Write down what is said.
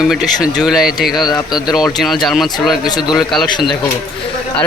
Imitation jewellery থেকে আপনাদের original German silver কিছু দুলের কালেকশন দেখাবো। আর